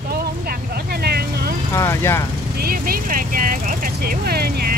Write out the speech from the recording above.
Cô không rành gỏi Thái Lan nữa. À dạ. Chỉ biết là gỏi cà xỉu nhà.